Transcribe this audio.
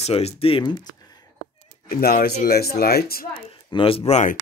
So it's dimmed. Now it's less light. Now it's bright.